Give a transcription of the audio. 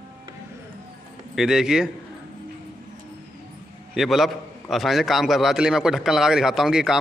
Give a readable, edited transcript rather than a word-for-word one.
ये देखिए, ये बल्ब आसानी से काम कर रहा है। चलिए मैं आपको ढक्कन लगा के दिखाता हूँ कि काम।